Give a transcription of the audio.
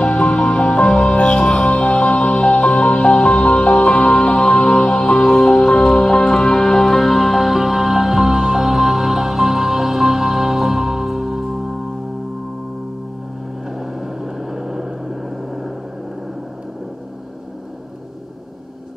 Is love.